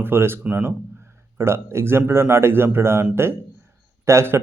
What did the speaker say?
Floor వేసుకున్నాను. ఇక్కడ exempted not exempted అంటే ట్యాక్స్.